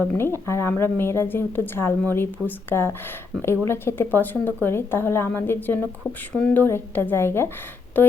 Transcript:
নেই। আর আমরা মেয়েরা যেহেতু ঝালমুড়ি, ফুচকা এগুলো খেতে পছন্দ করি, তাহলে আমাদের জন্য খুব সুন্দর একটা জায়গা। তো।